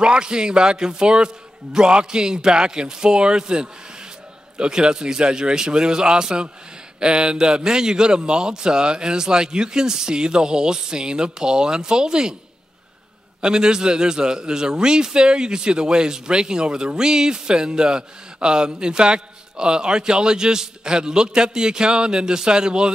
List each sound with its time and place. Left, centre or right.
0.0 s speech: right
13.4 s speech: centre